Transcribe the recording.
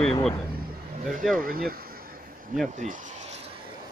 Воды. Дождя уже нет дня три.